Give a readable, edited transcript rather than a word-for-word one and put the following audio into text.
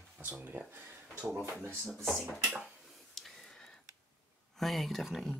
That's what I'm going to get told off for messing up the sink. Oh yeah, you can definitely.